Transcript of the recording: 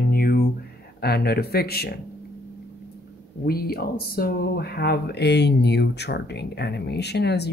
New notification. We also have a new charting animation, as